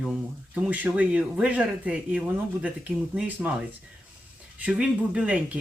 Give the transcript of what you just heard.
Ньому, тому що ви її вижарите, і воно буде такий мутний смалець. Щоб він був біленький.